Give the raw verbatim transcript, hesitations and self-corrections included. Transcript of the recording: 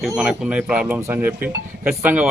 మనకున్న ప్రాబ్లమ్స్ అని చెప్పి ఖచ్చితంగా.